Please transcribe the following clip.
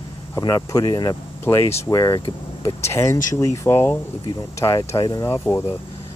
I would not put it in a place where it could potentially fall if you don't tie it tight enough, or the